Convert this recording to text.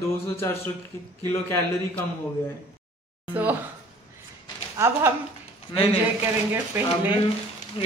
200-400 kilo calorie कम हो गया है। तो अब हम एंजॉय करेंगे पहले।